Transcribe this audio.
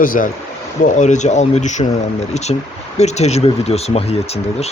Özel bu aracı almayı düşünenler için bir tecrübe videosu mahiyetindedir.